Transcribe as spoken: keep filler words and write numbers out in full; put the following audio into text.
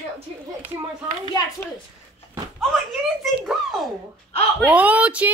Two, hit two more times? Yeah, please. Oh, wait, you didn't say go! Oh, wait. Oh,